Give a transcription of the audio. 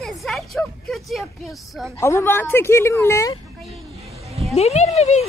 Sen çok kötü yapıyorsun. Ama ben tek elimle. Demir mi?